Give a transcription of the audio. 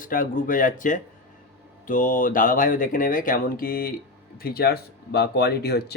গ্রুপে যাচ্ছে, তো দাদাভাইও দেখে নেবে কেমন কি ফিচার্স বা কোয়ালিটি হচ্ছে।